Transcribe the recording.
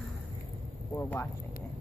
Or watching it.